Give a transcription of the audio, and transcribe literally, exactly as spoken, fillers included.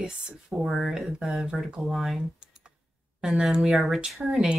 For the vertical line. And then we are returning.